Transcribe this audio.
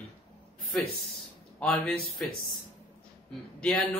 Fish, always fish. They are